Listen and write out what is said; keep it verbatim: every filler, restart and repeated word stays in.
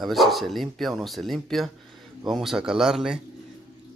A ver si se limpia o no se limpia. Vamos a calarle.